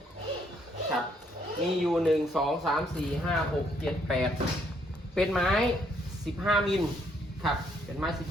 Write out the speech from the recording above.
ครับ มีอยู่ 1 2 3 4 5 6 7 8 เป็นไม้ 15 มิลครับ เป็นไม้